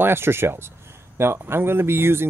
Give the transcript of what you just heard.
Blaster shells. Now, I'm going to be using